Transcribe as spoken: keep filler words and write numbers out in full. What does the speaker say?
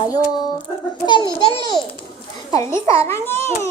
델리 델리 델리 사랑해.